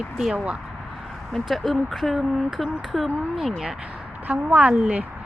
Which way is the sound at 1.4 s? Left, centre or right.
Centre.